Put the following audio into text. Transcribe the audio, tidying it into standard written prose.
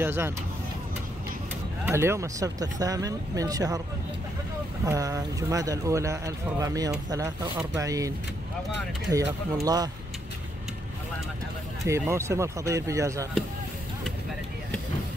جازان. اليوم السبت الثامن من شهر جمادى الأولى 1443. حياكم الله في موسم الخضير بجازان.